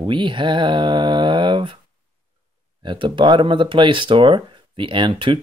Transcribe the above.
We have, at the bottom of the Play Store, the